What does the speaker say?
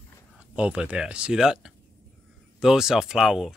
Over there, see that? Those are flowers.